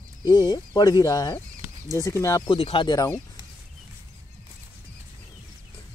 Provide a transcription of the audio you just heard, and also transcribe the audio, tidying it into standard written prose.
ये पड़ भी रहा है, जैसे कि मैं आपको दिखा दे रहा हूँ।